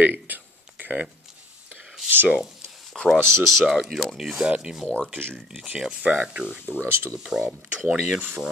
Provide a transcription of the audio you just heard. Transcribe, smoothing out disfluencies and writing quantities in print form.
8. Okay, so cross this out. You don't need that anymore because you can't factor the rest of the problem. 20 in front.